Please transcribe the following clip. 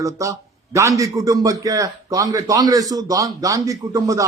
ಹೇಳುತ್ತಾ, ಗಾಂಧಿ ಕುಟುಂಬಕ್ಕೆ ಕಾಂಗ್ರೆಸ್ ಗಾಂಧಿ ಕುಟುಂಬದ.